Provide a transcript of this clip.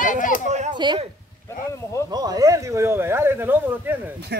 Sí. No, a él digo yo, vea, en el lomo lo tiene.